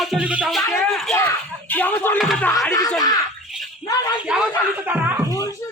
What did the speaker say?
சொல்லி கொடுத்தா உனக்கு? எவன் சொல்லி கொடுத்தா அடிக்க சொல்லி? எவன் சொல்லி கொடுத்தாடா?